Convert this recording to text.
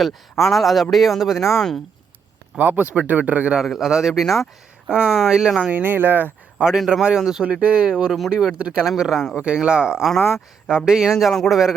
ஆனால் அது அப்படியே வந்து பார்த்திங்கன்னா வாபஸ் பெற்று விட்டிருக்கிறார்கள். அதாவது எப்படின்னா, இல்லை நாங்கள் இணையலை அப்படின்ற மாதிரி வந்து சொல்லிவிட்டு ஒரு முடிவு எடுத்துகிட்டு கிளம்பிடுறாங்க. ஓகேங்களா? ஆனால் அப்படியே இணைஞ்சாலும் கூட வேறு.